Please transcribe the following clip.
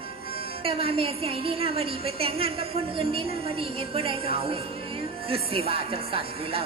แต่ว่าแม่สิให้ลีลาวดีไปแต่งงานกับคนอื่นลีลาวดีเฮ็ดบ่ได้ดอกแม่ คือสิว่าจังสั่นลีลา